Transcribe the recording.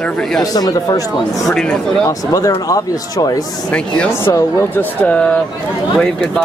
They're some of the first ones. Pretty new. Awesome. Well, they're an obvious choice. Thank you. So we'll just wave goodbye.